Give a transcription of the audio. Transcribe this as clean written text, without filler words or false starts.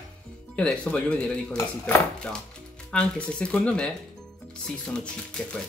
E adesso voglio vedere di cosa si tratta. Anche se secondo me sì, sono cicche queste.